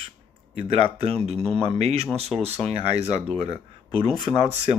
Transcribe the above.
Hidratando numa mesma solução enraizadora por um final de semana.